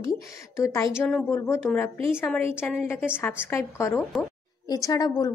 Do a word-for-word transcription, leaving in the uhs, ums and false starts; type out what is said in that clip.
তো তাই জন্য বলবো, তোমরা প্লিজ আমার এই চ্যানেলটাকে সাবস্ক্রাইব করো। এছাড়া বলবো।